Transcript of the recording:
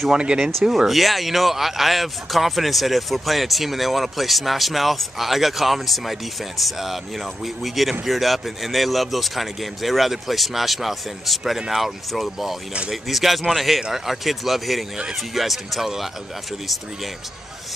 You want to get into? Or? Yeah, you know, I have confidence that if we're playing a team and they want to play smash mouth, I got confidence in my defense. You know, we get them geared up, and they love those kind of games. They rather play smash mouth than spread them out and throw the ball. You know, these guys want to hit. Our kids love hitting, if you guys can tell after these 3 games.